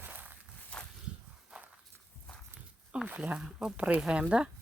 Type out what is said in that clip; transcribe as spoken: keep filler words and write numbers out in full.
Опля, попригаємо, да?